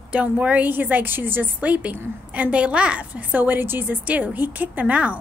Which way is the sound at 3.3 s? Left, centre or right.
Right.